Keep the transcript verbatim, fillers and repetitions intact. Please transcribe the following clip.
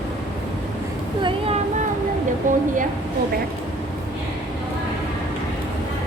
สวยงามมากเลยเดี๋ยว go here, go back.